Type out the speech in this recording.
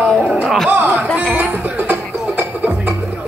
1, 2, 3, 4.